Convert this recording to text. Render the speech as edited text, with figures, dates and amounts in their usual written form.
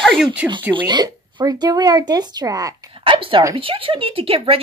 Are you two doing? We're doing our diss track. I'm sorry, but you two need to get ready.